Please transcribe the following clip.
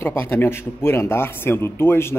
Apartamentos por andar, sendo dois